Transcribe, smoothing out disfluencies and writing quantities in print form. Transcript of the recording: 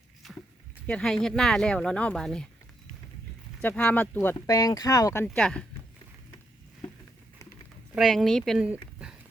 เฮ็ดไร่เฮ็ดหน้าแล้วแล้วเนาะบาดนี้ จะพามาตรวจแปลงข้าวกันจ้ะ แปลงนี้เป็น